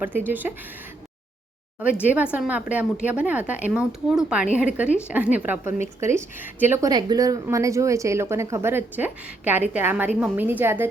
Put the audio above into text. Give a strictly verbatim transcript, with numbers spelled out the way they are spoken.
થઈ જશે. હવે જે વાસણમાં આપણે આ મુઠિયા બનાવ્યા હતા એમાં હું થોડું પાણી એડ કરીશ અને પ્રોપર મિક્સ કરીશ. જે લોકો રેગ્યુલર મને જોવે છે એ લોકોને ખબર જ છે કે આ રીતે આ મારી મમ્મીની જ આદત.